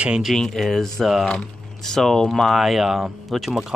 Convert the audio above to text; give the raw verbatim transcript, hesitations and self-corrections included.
Changing is um, so my uh, what you call.